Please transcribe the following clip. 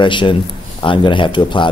I'm going to have to apply.